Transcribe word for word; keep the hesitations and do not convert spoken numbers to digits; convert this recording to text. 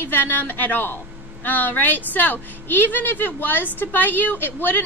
Venom at all. All right, so even if it was to bite you, it wouldn't.